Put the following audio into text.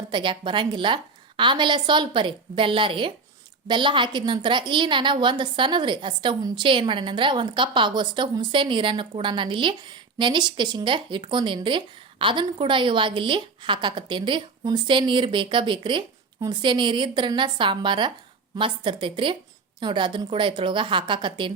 ತೆಗ್ಯಾಕೆ ಬರಂಗಿಲ್ಲ. ಆಮೇಲೆ ಸ್ವಲ್ಪ ರೀ ಬೆಲ್ಲ ರೀ. ಬೆಲ್ಲ ಹಾಕಿದ ನಂತರ ಇಲ್ಲಿ ನಾನು ಒಂದು ಸಣ್ಣದ್ರಿ ಅಷ್ಟ ಹುಣಸೆ ಏನು ಮಾಡೇನಂದ್ರೆ ಒಂದು ಕಪ್ ಆಗುವಷ್ಟು ಹುಣಸೆ ನೀರನ್ನು ಕೂಡ ನಾನಿಲ್ಲಿ ನೆನೆಸಿ ಕಶಿಂಗ ಇಟ್ಕೊಂಡೇನಿ ರೀ. ಅದನ್ನು ಕೂಡ ಇವಾಗ ಇಲ್ಲಿ ಹಾಕಾಕತ್ತೇನಿ ರೀ. ಹುಣಸೆ ನೀರು ಬೇಕಾ ಬೇಕ್ರಿ. ಹುಣಸೆ ನೀರು ಇದ್ರನ್ನ ಸಾಂಬಾರ ಮಸ್ತ್ ಇರ್ತೈತ್ರಿ. ನೋಡ್ರಿ, ಅದನ್ನು ಕೂಡ ಇದ್ರೊಳಗೆ ಹಾಕಾಕತ್ತೇನಿ.